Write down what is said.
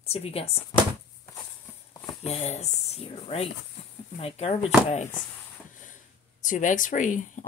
See if you guess. Yes, you're right. My garbage bags. 2 bags free.